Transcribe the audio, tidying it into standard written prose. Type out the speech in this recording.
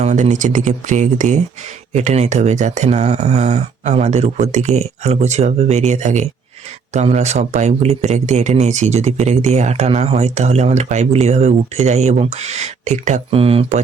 আমাদের নিচের দিকে ব্রেক দিয়ে এঁটে নিতে হবে, যাতে না আমাদের উপর দিকে আলগোছিভাবে বেরিয়ে থাকে। তো আমরা সব পাইপগুলি ব্রেক দিয়ে এঁটে নিয়েছি। যদি ব্রেক দিয়ে আটা না হয় তাহলে আমাদের পাইপগুলি এভাবে উঠে যায় এবং ঠিকঠাক।